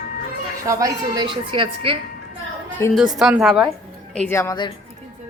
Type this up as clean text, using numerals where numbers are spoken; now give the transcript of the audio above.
সবাই চলে এসেছি আজকে হিন্দুস্তান ধাবায়। এই যে আমাদের।